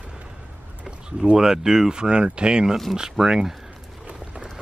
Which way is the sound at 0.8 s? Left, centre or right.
Centre.